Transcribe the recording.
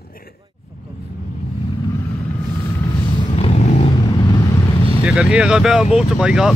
You can hear a bit of motorbike up.